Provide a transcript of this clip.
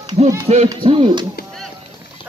Good for two.